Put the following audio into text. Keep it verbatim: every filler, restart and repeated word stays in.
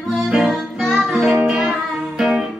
With another guy.